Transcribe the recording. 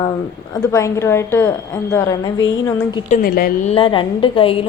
അത് ഭയങ്കരമായിട്ട് എന്താ പറയുന്നത്, വെയിനൊന്നും കിട്ടുന്നില്ല. എല്ലാ രണ്ട് കയ്യിലും.